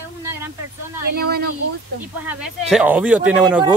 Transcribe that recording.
Es una gran persona. Tiene buenos gustos. Y pues a veces... Sí, obvio, tiene buenos gustos.